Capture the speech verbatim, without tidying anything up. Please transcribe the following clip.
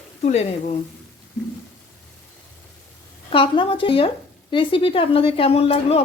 তুলে নেব। কাতলা মাছের রেসিপিটা আপনাদের কেমন লাগলো?